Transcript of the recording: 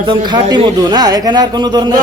একদম খাঁটি মধু না, এখানে আর কোনো ধরনের।